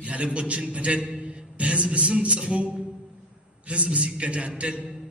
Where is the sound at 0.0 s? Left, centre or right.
Right.